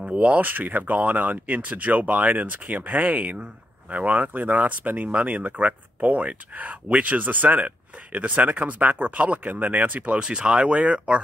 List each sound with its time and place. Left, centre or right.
0.2 s speech: right
10.1 s speech: right